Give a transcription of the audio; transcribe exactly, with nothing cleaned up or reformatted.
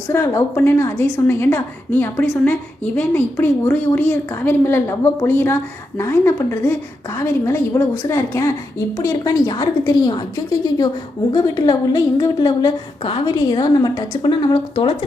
உசுரா love பண்ணேன்னு அஜய் சொன்னேன். ஏண்டா நீ அப்படி சொன்ன, இவன் என்ன இப்படி உருகி உருகி காவேரி மேலே லவ்வை பொழியிறான், நான் என்ன பண்ணுறது? காவேரி மேலே இவ்வளோ உசுராக இருக்கேன், இப்படி இருப்பேன்னு யாருக்கு தெரியும்? ஐயோ ஐயோ, உங்கள் வீட்டில் உள்ள எங்கள் வீட்டில் உள்ள காவேரி ஏதாவது நம்ம டச் பண்ணால் நம்மளுக்கு தொலைச்சி.